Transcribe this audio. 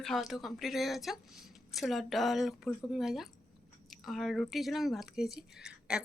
খাওয়া তো কমপ্লিট হয়ে গেছে। ছোলার ডাল, ফুলকপি ভাজা আর রুটি ছিল, আমি ভাত খেয়েছি।